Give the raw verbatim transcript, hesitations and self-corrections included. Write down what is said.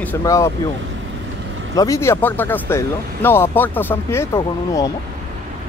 Mi sembrava più... La vidi a Porta Castello? No, a Porta San Pietro con un uomo.